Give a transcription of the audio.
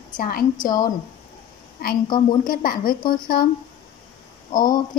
Chào anh chồn. Anh có muốn kết bạn với tôi không? Ồ, thế.